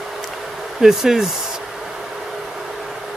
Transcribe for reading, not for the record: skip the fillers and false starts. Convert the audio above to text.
This is